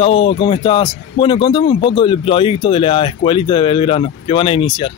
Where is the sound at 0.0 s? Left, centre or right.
Left.